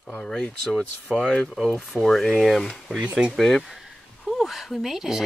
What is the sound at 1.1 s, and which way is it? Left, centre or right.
Speech, centre.